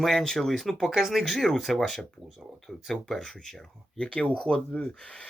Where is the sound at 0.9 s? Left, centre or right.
Centre.